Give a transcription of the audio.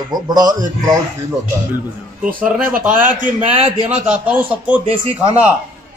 बड़ा एक proud feel होता है। तो सर ने बताया कि मैं देना चाहता हूँ सबको देसी खाना।